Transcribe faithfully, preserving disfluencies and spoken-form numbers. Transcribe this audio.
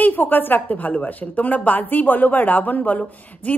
Focus রাখতে ভালোবাসেন। তোমরা বাজি বলো বা রাবণ বলো,